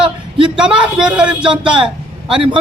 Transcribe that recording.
ही तमाम गोरगरीब जनता आहे आणि म्हणून.